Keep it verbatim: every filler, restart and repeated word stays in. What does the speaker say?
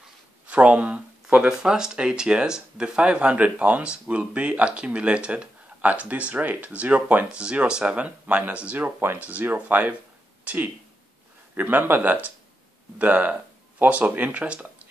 From for the first eight years, the five hundred pounds will be accumulated at this rate, zero point zero seven minus zero point zero five T. Remember that the force of interest